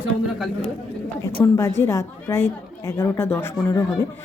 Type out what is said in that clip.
এখন বাজে রাত প্রায় 11টা 10-15 হবে।